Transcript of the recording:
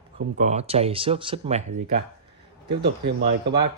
Không có chảy xước sứt mẻ gì cả. Tiếp tục thì mời các bác.